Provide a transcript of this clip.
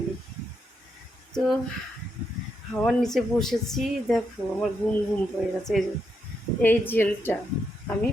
তো হাওয়ার নিচে বসেছি, দেখো আমার ঘুম ঘুম পেয়ে গেছে। এই জেলটা আমি।